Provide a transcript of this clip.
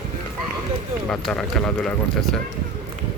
বাচ্চারা খেলাধুলা করতেছে।